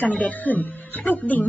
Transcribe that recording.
กั๋นเด็ดขึ้น ลุกดิ่ง